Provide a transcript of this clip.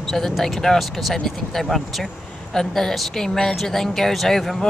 so that they can ask us anything they want to. And the scheme manager then goes over more.